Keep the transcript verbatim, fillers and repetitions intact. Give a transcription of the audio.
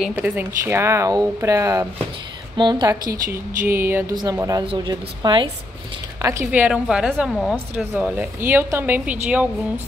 Presentear ou pra montar kit Dia dos Namorados ou Dia dos Pais. Aqui vieram várias amostras, olha. E eu também pedi alguns.